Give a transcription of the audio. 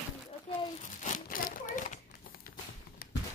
Okay, first.